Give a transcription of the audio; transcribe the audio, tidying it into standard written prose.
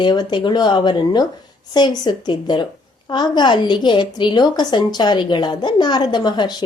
ದೇವತೆಗಳು ಅವರನ್ನು ಸೇವಿಸುತ್ತಿದ್ದರು. ಆಗ ಅಲ್ಲಿಗೆ ತ್ರಿಲೋಕ ಸಂಚಾರಿಗಳಾದ ನಾರದ ಮಹರ್ಷಿ.